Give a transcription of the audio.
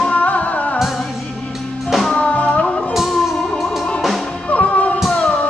你。